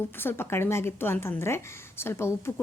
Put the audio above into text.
ಉಪ್ಪು ಸ್ವಲ್ಪ ಕಡಿಮೆ ಆಗಿತ್ತು ಅಂತಂದರೆ ಸ್ವಲ್ಪ ಉಪ್ಪು.